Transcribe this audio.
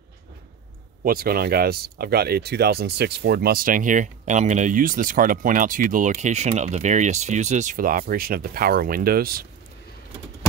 What's going on, guys? I've got a 2006 Ford Mustang here, and I'm going to use this car to point out to you the location of the various fuses for the operation of the power windows.